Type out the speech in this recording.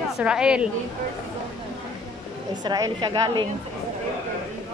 Israel. Israel siya galing.